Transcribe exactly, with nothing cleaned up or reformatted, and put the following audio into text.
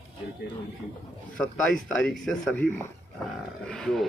सत्ताईस तारीख से सभी जो।